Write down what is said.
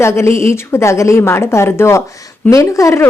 ಈಜುವುದಾಗಲಿ ಮಾಡಬಾರದು. ಮೀನುಗಾರರು.